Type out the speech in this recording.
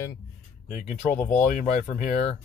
You control the volume right from here.